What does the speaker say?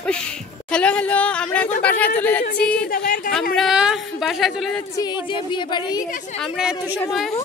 Hello hello, আমরা এখন বাসায় চলে যাচ্ছি, আমরা বাসায় চলে যাচ্ছি। এই যে বিয়ে বাড়ি, আমরা এত সময়।